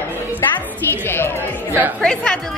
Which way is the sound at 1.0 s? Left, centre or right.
Left.